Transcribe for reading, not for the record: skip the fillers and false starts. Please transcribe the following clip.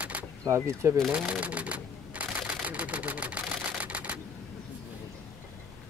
तो आपकी इच्छा पहले।